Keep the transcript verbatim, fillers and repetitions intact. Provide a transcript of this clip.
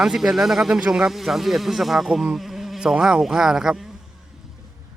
สามสิบเอ็ด แล้วนะครับท่านผู้ชมครับ สามสิบเอ็ด พฤษภาคม สองห้าหกห้า นะครับ